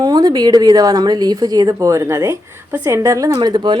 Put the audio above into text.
3 Bede വീതമാണ് നമ്മൾ leaf ചെയ്ത് പോരുന്നത്. അപ്പോൾ സെൻറ്ററിൽ നമ്മളിതുപോലെ